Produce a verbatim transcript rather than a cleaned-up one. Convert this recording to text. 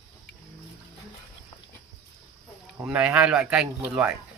Hôm nay hai loại canh, một loại.